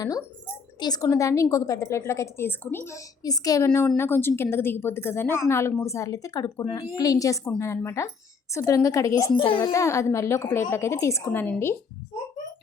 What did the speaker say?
తీసుకున్న దాన్ని ఇంకొక పెద్ద ప్లేట్లోకి అయితే తీసుకుని ఇసుక ఏమైనా ఉన్నా కొంచెం కిందకు దిగిపోద్ది కదా అని ఒక 4-3 సార్లు అయితే కడుక్కున్నాను, క్లీన్ చేసుకుంటున్నాను అనమాట. శుభ్రంగా కడిగేసిన తర్వాత అది మళ్ళీ ఒక ప్లేట్లోకి అయితే తీసుకున్నానండి.